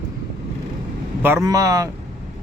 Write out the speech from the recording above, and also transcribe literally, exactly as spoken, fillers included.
Burma.